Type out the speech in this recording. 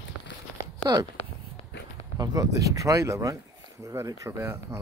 So, I've got this trailer, right? We've had it for about, I